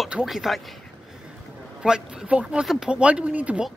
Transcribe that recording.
To watch. It's like, what's the point? Why do we need to watch?